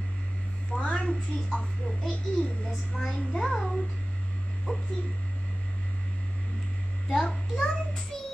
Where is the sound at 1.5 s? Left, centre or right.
Centre.